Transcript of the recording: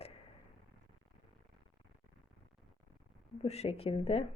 Bu şekilde.